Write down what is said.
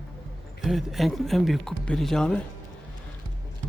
Evet, en büyük kubbeli cami.